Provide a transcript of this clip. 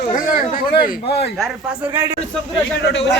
বলেন ভাই। গাড়ির পাশের গাড়ি।